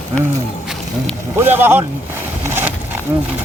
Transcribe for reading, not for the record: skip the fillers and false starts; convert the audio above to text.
খুলে বাহন।